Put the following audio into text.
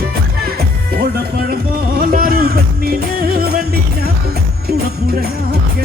ഓടപ്പഴം പോലൊരു പെണ്ണിന് വേണ്ടി ഞാൻ കുടപ്പുഴയാകെ.